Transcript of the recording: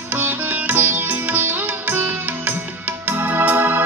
(no speech)